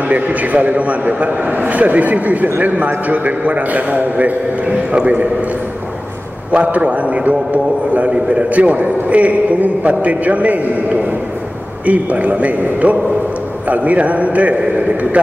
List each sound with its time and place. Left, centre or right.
0.1 s a man's voice: right
6.5 s a man's voice: right
11.8 s a man's voice: right